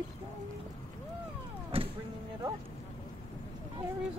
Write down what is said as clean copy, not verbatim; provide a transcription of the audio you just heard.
Are you bringing it up? Where is